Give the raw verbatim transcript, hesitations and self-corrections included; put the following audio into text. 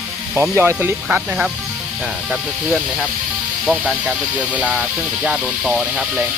พร้อมยอยสลิปคลัตช์นะครับอ่าการสะเทือนนะครับ ป้องกันการสะเทือนเวลาเครื่องตัดหญ้าโดนตอนะครับแรง